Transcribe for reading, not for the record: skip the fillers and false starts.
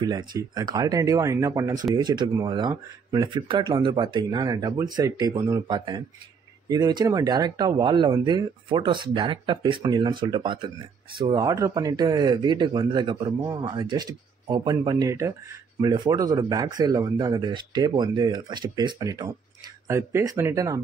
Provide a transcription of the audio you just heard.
Feel ஆச்சு. அதுக்கு ஆல்டர்னேட்டிவாக என்ன பண்ணலான்னு சொல்லி யோசிச்சுட்டு இருக்கும்போது தான் நம்மளை ஃப்ளிப்கார்ட்டில் வந்து பார்த்தீங்கன்னா நான் double side tape வந்து ஒன்று பார்த்தேன். இதை வச்சு நம்ம டேரெக்டாக வாலில் வந்து ஃபோட்டோஸ் டேரெக்டாக பேஸ்ட் பண்ணிடலாம்னு சொல்லிட்டு பார்த்துருந்தேன். ஸோ ஆர்டர் பண்ணிவிட்டு வீட்டுக்கு வந்ததுக்கப்புறமும் அதை ஜஸ்ட் ஓப்பன் பண்ணிவிட்டு நம்மளுடைய ஃபோட்டோஸோட பேக் சைடில் வந்து அதோடைய டேப்பை வந்து ஃபஸ்ட்டு பேஸ்ட் பண்ணிட்டோம். அது பேஸ்ட் பண்ணிவிட்டு நான்.